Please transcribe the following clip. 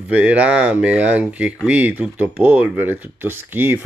Verame anche qui, tutto polvere, tutto schifo.